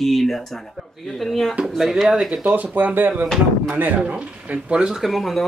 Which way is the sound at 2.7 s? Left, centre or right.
Right.